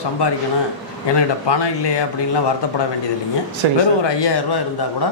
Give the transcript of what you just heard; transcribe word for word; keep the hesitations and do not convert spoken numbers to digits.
சம்பாதிக்கணும், என்கிட்ட பணம் இல்லையே அப்படின்லாம் வருத்தப்பட வேண்டியது இல்லைங்க. வெறும் ஒரு ஐயாயிரம் ரூபா இருந்தால் கூட.